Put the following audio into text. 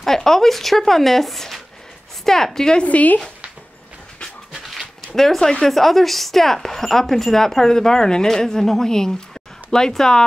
I always trip on this step. Do you guys see? There's like this other step up into that part of the barn, and it is annoying. Lights off.